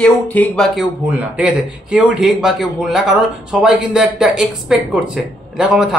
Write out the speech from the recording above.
কেউ ঠিক বা কেউ ভুল না, ঠিক আছে, কেউ ঠিক বা কেউ ভুল না, কারণ সবাই কিন্তু একটা এক্সপেক্ট করছে। দেখো আমার।